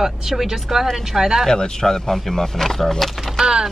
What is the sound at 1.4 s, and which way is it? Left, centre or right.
Speech, centre.